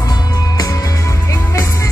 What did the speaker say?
Ik mis.